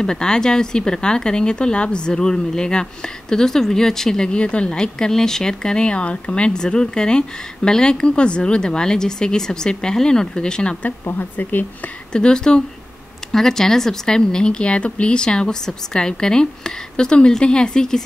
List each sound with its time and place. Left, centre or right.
0.0 s speech: centre
4.3 s speech: left
10.8 s speech: left
12.1 s speech: centre